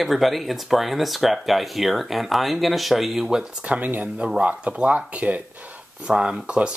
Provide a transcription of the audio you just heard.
Everybody, it's Brian the Scrap Guy here, and I'm going to show you what's coming in the Rock the Block kit from Close.